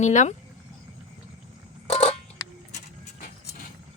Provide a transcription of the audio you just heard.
নিলাম।